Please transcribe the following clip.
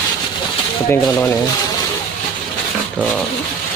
Seperti ini teman-teman ya. Tuh.